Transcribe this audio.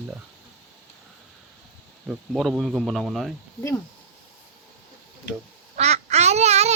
বড় ভূমিকম্প না মনে হয়। দিম। আরে আরে।